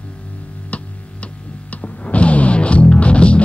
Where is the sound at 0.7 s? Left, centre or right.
Left.